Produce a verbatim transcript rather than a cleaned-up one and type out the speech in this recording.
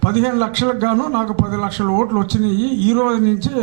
పదిహేను లక్షలకు గాను నాకు పది లక్షల ఓట్లు వచ్చినాయి. ఈ రోజు నుంచి.